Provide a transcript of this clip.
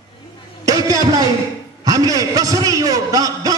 ए क्याबलाई हामीले कसरी यो गाउँ।